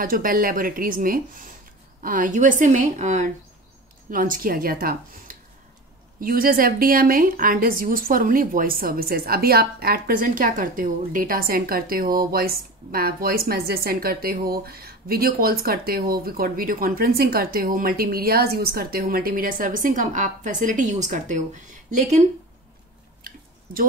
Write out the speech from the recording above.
जो bell laboratories में USA में लॉन्च किया गया था। Uses FDMA and is use for only voice services. अभी आप एट प्रेजेंट क्या करते हो, डेटा सेंड करते हो, voice message send करते हो, वीडियो कॉल्स करते हो, वीडियो कॉन्फ्रेंसिंग करते हो, मल्टीमीडियाज यूज करते हो, मल्टीमीडिया सर्विसिंग का आप फैसिलिटी यूज करते हो। लेकिन जो